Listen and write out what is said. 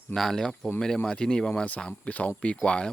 นานแล้วผมไม่ได้มาที่นี่ประมาณ3 ปี2 ปีกว่าแล้ว